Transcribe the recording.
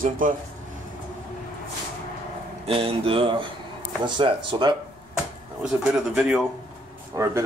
Ximpa. And that's that. So that was a bit of the video, or a bit